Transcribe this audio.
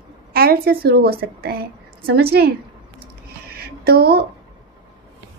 L से शुरू हो सकता है, समझ रहे हैं? तो।